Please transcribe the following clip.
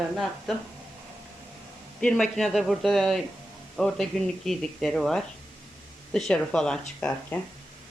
Attım. Bir makinede burada, orada günlük giydikleri var. Dışarı falan çıkarken.